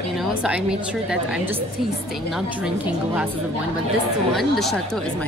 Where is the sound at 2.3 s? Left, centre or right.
Centre.